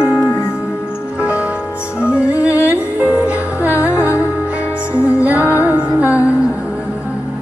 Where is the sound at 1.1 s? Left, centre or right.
Centre.